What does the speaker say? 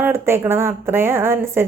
എടുത്തേക്കണത് അത്രയും അനുസരിച്ച്.